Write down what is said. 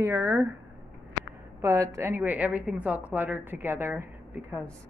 Here. But anyway, everything's all cluttered together because